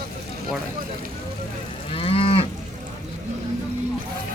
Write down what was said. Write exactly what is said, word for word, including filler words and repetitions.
Vada.